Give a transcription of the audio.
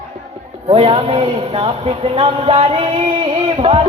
ওই আমি নাপিত নাম জারি।